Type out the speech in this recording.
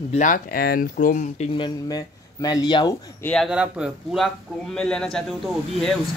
Black and Chrome treatment में मैं लिया हूँ। ये अगर आप पूरा क्रोम में लेना चाहते हो तो वो भी है।